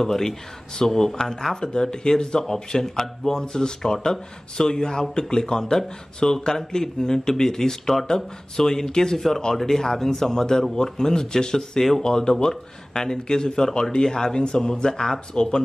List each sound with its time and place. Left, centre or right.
0.0 s a man's voice: centre